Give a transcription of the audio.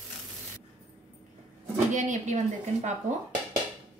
பிரியாணி எப்படி வந்திருக்குன்னு பார்ப்போம்.